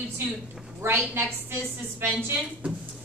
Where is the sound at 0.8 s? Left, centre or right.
Right.